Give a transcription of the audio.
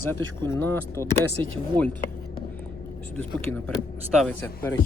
Розеточку на 110 вольт. Сюди спокійно ставиться перехід.